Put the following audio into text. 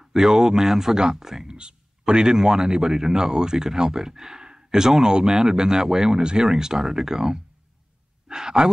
The old man forgot things, but he didn't want anybody to know if he could help it. His own old man had been that way when his hearing started to go. I